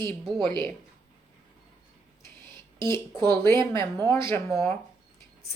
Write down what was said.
Болі. І коли ми можемо.